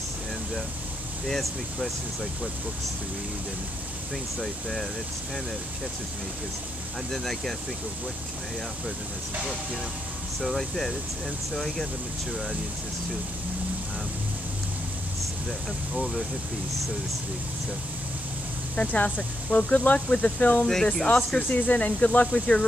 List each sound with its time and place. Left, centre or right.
1.2 s speech: centre
4.4 s speech: centre
7.1 s speech: centre
10.4 s speech: centre
15.9 s speech: centre
18.9 s speech: left
20.6 s speech: centre
21.4 s speech: left